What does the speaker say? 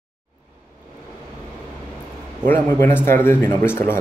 Hola, muy buenas tardes. Mi nombre es Carlos.